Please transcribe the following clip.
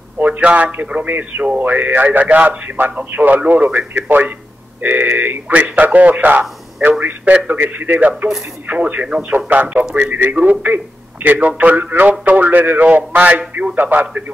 Ho già anche promesso ai ragazzi, ma non solo a loro, perché poi in questa cosa è un rispetto che si deve a tutti i tifosi e non soltanto a quelli dei gruppi, che non tollererò mai più da parte di